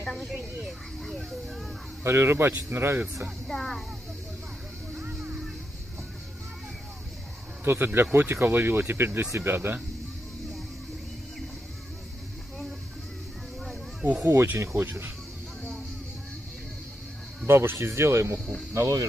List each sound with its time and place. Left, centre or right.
0.4 s a sound: centre
2.0 s speech: right
3.4 s speech: centre
5.0 s music: right
7.6 s speech: right
14.2 s speech: right
14.6 s speech: right
17.5 s speech: right
18.7 s speech: right